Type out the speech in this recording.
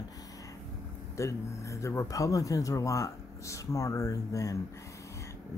The Republicans are a lot smarter than